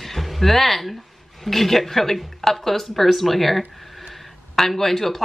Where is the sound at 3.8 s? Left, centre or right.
Centre.